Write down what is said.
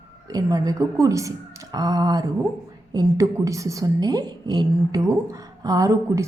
ಏನು ಮಾಡಬೇಕು? ಕೂಡಿಸಿ. 6, 8 ಕೂಡಿಸು 0 8, 6 ಕೂಡಿಸು.